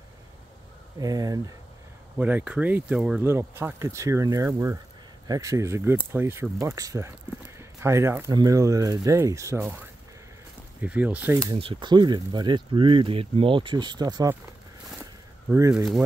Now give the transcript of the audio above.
And what I create though are little pockets here and there where actually is a good place for bucks to hide out in the middle of the day, so they feel safe and secluded. But it mulches stuff up really well.